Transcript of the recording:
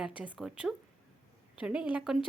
చేసుకోవచ్చు. చూడండి, ఇలా కొంచెం.